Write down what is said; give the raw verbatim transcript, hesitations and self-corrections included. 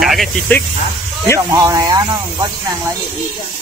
Cả cái chi tiết. Cái đồng hồ này á, nó còn có chức năng là gì?